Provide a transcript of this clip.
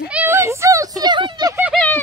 It was so stupid.